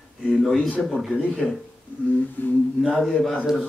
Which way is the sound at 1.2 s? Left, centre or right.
Left.